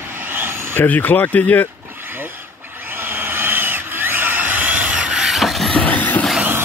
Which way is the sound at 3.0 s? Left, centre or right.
Right.